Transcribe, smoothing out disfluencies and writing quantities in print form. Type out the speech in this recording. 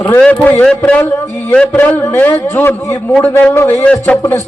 రేపు ఏప్రిల్, ఈ ఏప్రిల్, మే, జూన్ ఈ 3 నెలలు 1000 చొప్పున.